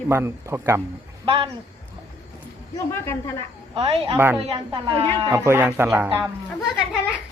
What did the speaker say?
บ้านพ่อกำ บ้าน อยู่อำเภอกันทละ เอ้ย บ้าน อำเภอยางตลาด อำเภอยางตลาด อำเภอกันทละ